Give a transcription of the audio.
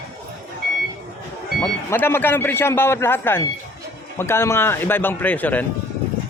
Madam, magkano presyo ang bawat lahat lan? Magkano mga iba-ibang presyo rin?